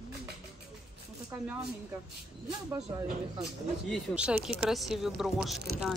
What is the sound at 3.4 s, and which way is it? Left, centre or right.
Speech, centre.